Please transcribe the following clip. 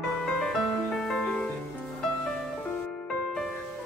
(no speech)